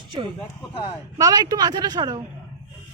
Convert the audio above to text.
বাবা একটু মাথাটা সরাও।